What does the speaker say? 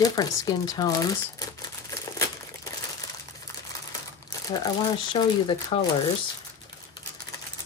Different skin tones. But I want to show you the colors.